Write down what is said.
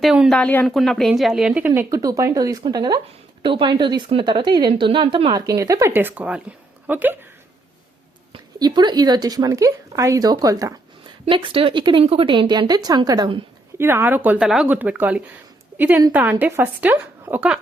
ఉండాలి అనుకున్నప్పుడు ఏం చేయాలి అంటే ఇక్కడ నెక్ 2.0 తీసుకుంటాం కదా, 2.2 తీసుకున్న తర్వాత ఇది ఎంత ఉందో అంత మార్కింగ్ అయితే పెట్టేసుకోవాలి. ఓకే, ఇప్పుడు ఇది వచ్చేసి మనకి ఐదో కొలత. నెక్స్ట్ ఇక్కడ ఇంకొకటి ఏంటి అంటే చంక డౌన్, ఇది ఆరో కొలతలాగా గుర్తుపెట్టుకోవాలి. ఇది ఎంత అంటే ఫస్ట్ ఒక